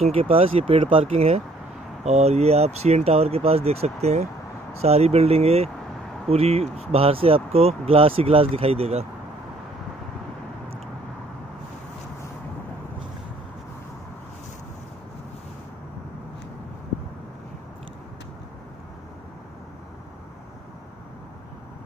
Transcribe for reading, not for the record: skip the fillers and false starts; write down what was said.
के पास ये paid parking है और ये आप CN tower के पास देख सकते हैं। सारी बिल्डिंगें पूरी बाहर से आपको ग्लास ही ग्लास दिखाई देगा।